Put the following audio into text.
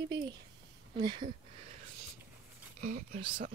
Oh, there's something.